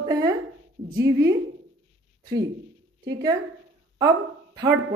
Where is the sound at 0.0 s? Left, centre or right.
Centre.